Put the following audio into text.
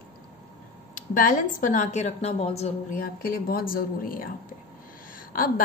Balance बना के रखना बहुत ज़रूरी है आपके लिए, बहुत ज़रूरी है यहाँ पे। आप।